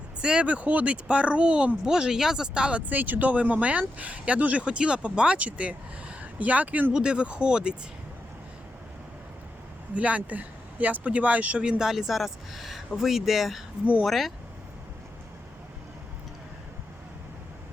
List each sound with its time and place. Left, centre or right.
0.2 s speech: centre
2.8 s speech: right
6.9 s speech: centre
9.9 s speech: right
11.6 s speech: centre